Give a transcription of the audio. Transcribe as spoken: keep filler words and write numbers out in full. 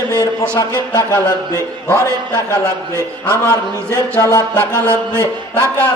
মেয়ের পোশাকের টাকা লাগবে, ঘরের টাকা লাগবে, আমার নিজের চলার টাকা লাগবে, টাকা।